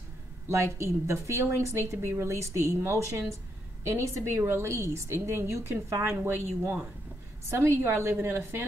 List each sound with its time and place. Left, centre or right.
0.7 s a woman's voice: right
6.2 s a woman's voice: right